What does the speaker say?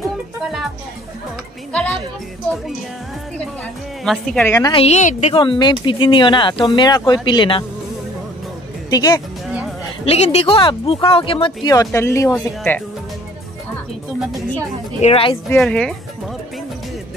मस्ती करेगा ना। ये देखो, मैं पीती नहीं हूँ ना, तो मेरा कोई पी लेना, ठीक है? लेकिन देखो, आप भूखा होके मत पियो, तल्ली हो सकता है। ओके, तो मतलब ये राइस बियर है।